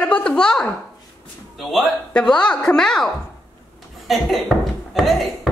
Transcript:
What about the vlog? The what? The vlog, come out. Hey, hey.